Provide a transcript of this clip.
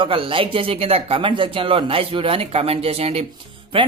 ఒక లైక్ చేసి కింద కమెంట్ సెక్షన్ లో నైస్ వీడియో అని కమెంట్ చేసేయండి. ఫ్రెండ్స్.